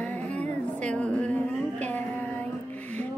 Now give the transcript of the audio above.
Sương.